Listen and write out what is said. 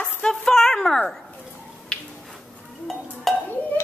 Ask the farmer.